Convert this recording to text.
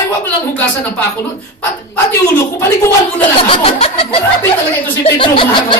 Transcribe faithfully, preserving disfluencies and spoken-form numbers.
Ay, huwag mo lang hugasan ng paa ko, Lord. Pati, pati ulo ko, paliguan mo na lang ako. Grabe talaga ito si Pedro, mga kapatid.